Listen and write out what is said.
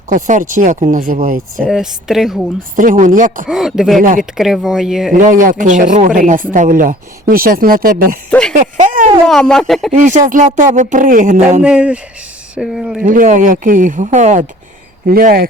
Косар, чи як він називається? Стригун. Стригун, як Диви, як відкриває. Гля, як Він щас роги пригне. наставля. Він щас на тебе, Мама, він щас на тебе пригне. та не шевели. Гля, який гад. Гля, як.